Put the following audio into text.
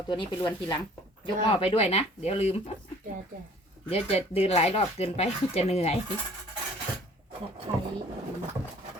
ตัวนี้ไปรวนทีหลัง ยกหม้อไปด้วยนะ เดี๋ยวลืม จ้าจ้า เดี๋ยวจะเดินหลายรอบเกินไป จะเหนื่อย ตะไคร้